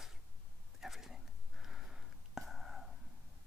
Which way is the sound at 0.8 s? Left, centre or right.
Centre.